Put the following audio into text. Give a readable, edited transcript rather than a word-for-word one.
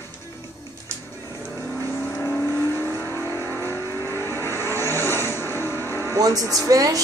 Once it's finished,